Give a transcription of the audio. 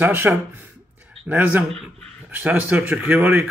Saša, ne znam šta ste očekivali.